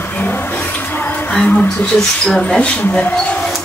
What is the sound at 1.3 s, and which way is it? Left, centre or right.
Speech, centre.